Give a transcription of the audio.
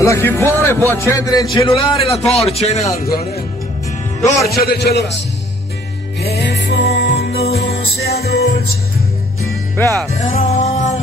Allora chi vuole può accendere il cellulare, la torcia in alto. Torcia del cellulare. Che in fondo sia dolce. Bravo. Però.